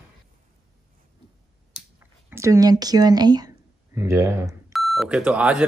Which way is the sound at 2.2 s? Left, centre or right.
Centre.